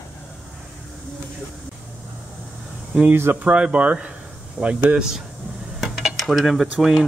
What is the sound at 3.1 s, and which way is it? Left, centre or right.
Speech, right.